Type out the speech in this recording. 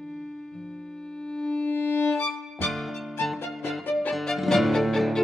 (no speech)